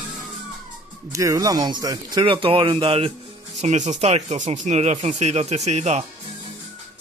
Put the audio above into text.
Gula monster. Tur att du har den där som är så stark då, som snurrar från sida till sida.